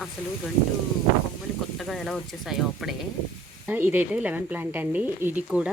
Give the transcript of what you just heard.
అసలు రెండు కొమ్మలు కొత్తగా ఎలా వచ్చేసాయో అప్పుడే. ఇదైతే లెమన్ ప్లాంట్ అండి. ఇది కూడా.